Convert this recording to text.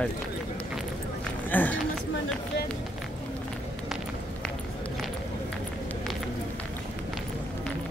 Du muss man das werden.